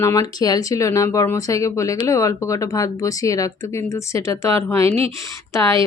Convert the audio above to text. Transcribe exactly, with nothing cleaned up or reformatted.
আমার খেয়াল ছিল না, বরমশাইকে বলে গেলে অল্প কটা ভাত বসিয়ে রাখতো, কিন্তু সেটা তো আর হয়নি। তাই।